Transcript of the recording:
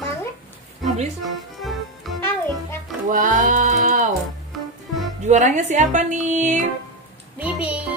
Banget. Habis. Wow. Juaranya siapa nih? Bibi.